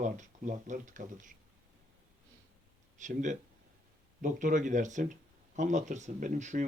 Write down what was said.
Vardır. Kulakları tıkalıdır. Şimdi doktora gidersin, anlatırsın. Benim şuyum